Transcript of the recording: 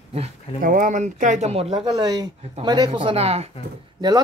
แต่ว่ามันใกล้จะหมดแล้วก็เลยไม่ได้โฆษณา เดี๋ยวเรา